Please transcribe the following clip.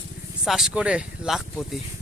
চাষ করে লাখপতি।